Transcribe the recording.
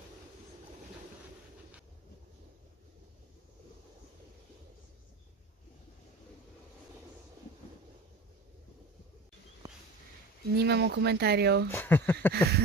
Nimamo komentarjev.